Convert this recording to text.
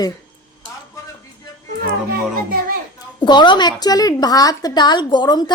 গরম গরম গরম, অ্যাকচুয়ালি ভাত ডাল গরম।